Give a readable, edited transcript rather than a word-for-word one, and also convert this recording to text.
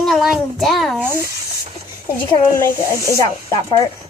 A line down. Did you come and make it? Is that that part?